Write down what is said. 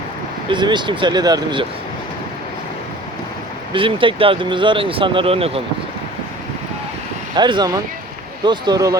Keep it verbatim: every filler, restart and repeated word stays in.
Bizim hiç kimseyle derdimiz yok. Bizim tek derdimiz var, insanlara örnek olmak. Her zaman dost doğru olan.